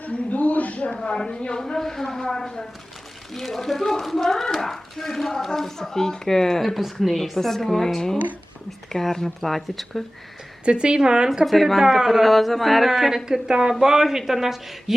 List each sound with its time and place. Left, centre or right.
0.0 s a sound: left
1.0 s a woman's voice: left
1.8 s speech: centre
3.3 s speech: centre
10.7 s speech: right
11.4 s speech: centre
11.8 s speech: centre
12.2 s speech: centre
13.2 s speech: right; by 14.9 s centre